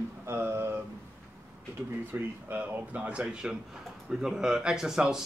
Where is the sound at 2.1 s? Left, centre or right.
Right.